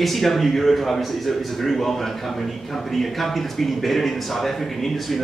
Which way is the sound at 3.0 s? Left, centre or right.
Centre.